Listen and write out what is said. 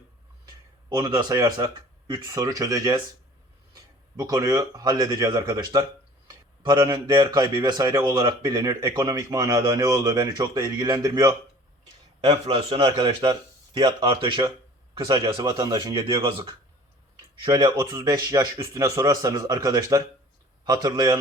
Onu da sayarsak 3 soru çözeceğiz. Bu konuyu halledeceğiz arkadaşlar. Paranın değer kaybı vesaire olarak bilinir. Ekonomik manada ne olduğu beni çok da ilgilendirmiyor. Enflasyon arkadaşlar, fiyat artışı, kısacası vatandaşın yediği kazık. Şöyle 35 yaş üstüne sorarsanız arkadaşlar hatırlayan.